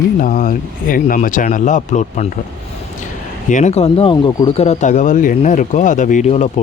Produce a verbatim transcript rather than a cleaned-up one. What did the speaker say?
நான் நம்ம சேனலில் அப்லோட் பண்ணுறேன். எனக்கு வந்து அவங்க கொடுக்குற தகவல் என்ன இருக்கோ அதை வீடியோவில்.